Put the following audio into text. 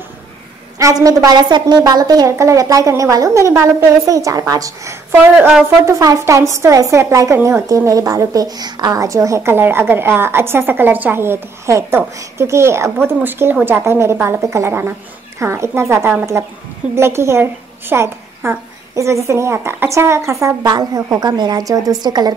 आज मैं दोबारा से अपने बालों पे hair colour apply करने वाली हूँ। मेरे बालों पे ऐसे ही 4-5 4 to 5 times तो ऐसे अप्लाई करनी होती है मेरे बालों पे जो है कलर, अगर अच्छा सा कलर चाहिए है तो, क्योंकि बहुत ही मुश्किल हो जाता है मेरे बालों पे कलर आना। हाँ, इतना ज़्यादा मतलब ब्लैक ही हेयर शायद, हाँ, इस वजह से नहीं आता। अच्छा खासा बाल होगा मेरा जो दूसरे कलर।